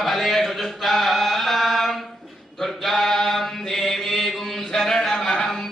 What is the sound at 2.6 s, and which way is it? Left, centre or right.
Chant, centre.